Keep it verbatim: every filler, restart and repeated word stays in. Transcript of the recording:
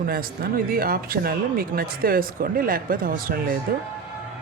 వేస్తున్నాను. ఇది ఆప్షనల్, మీకు నచ్చితే వేసుకోండి, లేకపోతే అవసరం లేదు.